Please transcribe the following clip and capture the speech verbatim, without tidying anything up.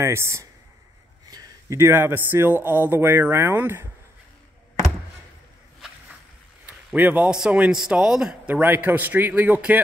Nice. You do have a seal all the way around. We have also installed the Ryco Street Legal Kit.